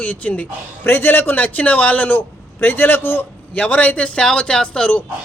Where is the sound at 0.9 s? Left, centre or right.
Left.